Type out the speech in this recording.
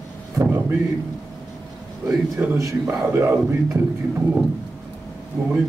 לפעמים ראיתי אנשים אחרי ערבית ליל כיפור, ואומרים.